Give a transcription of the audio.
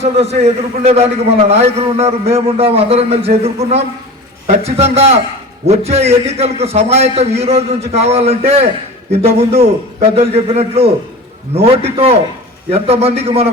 వస్తే ఎదుర్కొనేదానికి మన నాయకులు ఉన్నారు, మేమున్నాం, అందరం కలిసి ఎదుర్కొన్నాం. ఖచ్చితంగా వచ్చే ఎన్నికలకు సమాయత్తం ఈ రోజు నుంచి కావాలంటే ఇంతకుముందు పెద్దలు చెప్పినట్లు నోటితో ఎంతమందికి మనం.